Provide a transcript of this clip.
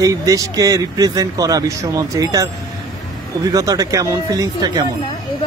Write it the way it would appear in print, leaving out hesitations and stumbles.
এই দেশকে রিপ্রেজেন্ট করা বিশ্বমঞ্চে, এটার অভিজ্ঞতাটা কেমন, ফিলিংসটা কেমন?